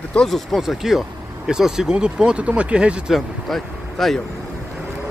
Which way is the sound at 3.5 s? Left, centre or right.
Centre.